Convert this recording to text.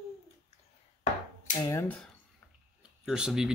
And your Civivi